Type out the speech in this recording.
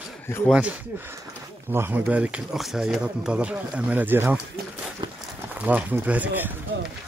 اخوان اللهم بارك. الأخت هي تنتظر الأمانة ديالها، اللهم بارك.